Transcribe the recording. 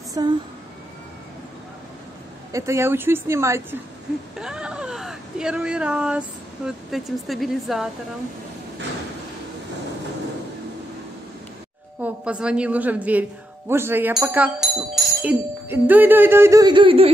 Это я учусь снимать первый раз вот этим стабилизатором. О, позвонил уже в дверь. Боже, я пока иду, иду, иду, иду, иду, иду.